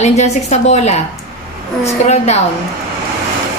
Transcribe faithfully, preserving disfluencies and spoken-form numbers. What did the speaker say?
Alin dyan six na bola? Scroll down.